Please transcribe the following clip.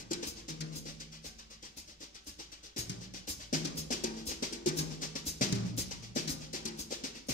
(no speech)